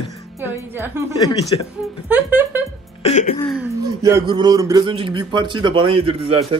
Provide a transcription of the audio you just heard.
Yok, yiyeceğim. Yemeyeceğim. Ya kurban olurum, biraz önceki büyük parçayı da bana yedirdi zaten.